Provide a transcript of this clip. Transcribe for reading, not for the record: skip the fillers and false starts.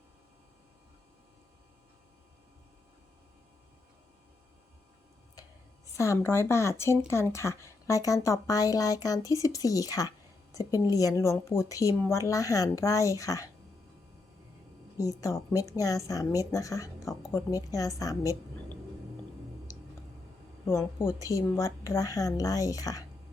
300 บาทเช่นกันค่ะ รายการต่อไปรายการที่ 14 ค่ะ จะเป็นเหรียญหลวงปู่ทิมวัดละหารไร่ค่ะ มีตอกเม็ดงา 3 เม็ดนะคะ ตอกโคนเม็ดงา 3 เม็ด หลวงปู่ทิมวัดละหารไร่ค่ะ